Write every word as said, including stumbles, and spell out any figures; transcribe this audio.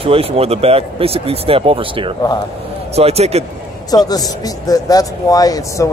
Situation where the back basically snap oversteer. Uh-huh. So I take it. So the speed, the, that's why it's so.